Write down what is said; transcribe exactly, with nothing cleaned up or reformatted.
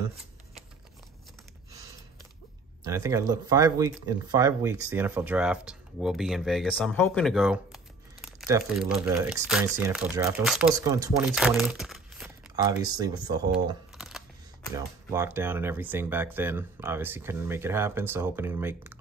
And I think I looked five week in five weeks, the N F L draft will be in Vegas. I'm hoping to go. Definitely would love to experience the N F L draft. I was supposed to go in twenty twenty, obviously with the whole, you know, lockdown and everything back then. Obviously couldn't make it happen. So hoping to make